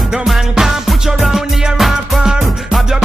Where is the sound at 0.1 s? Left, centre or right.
Centre.